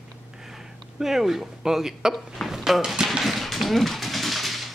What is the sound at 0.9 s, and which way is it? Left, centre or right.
Speech, centre.